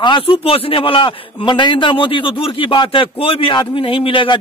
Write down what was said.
आंसू पोंछने वाला नरेंद्र मोदी तो दूर की बात है, कोई भी आदमी नहीं मिलेगा।